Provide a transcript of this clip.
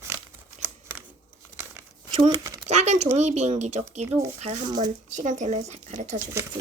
작은 종이 비행기 접기도 한번 시간 되면 가르쳐 주겠습니다.